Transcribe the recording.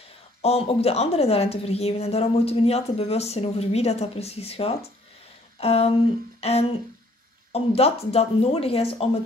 Om ook de anderen daarin te vergeven. En daarom moeten we niet altijd bewust zijn over wie dat precies gaat. En omdat dat nodig is om het